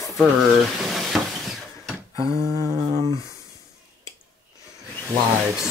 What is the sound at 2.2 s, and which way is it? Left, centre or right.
Speech, left.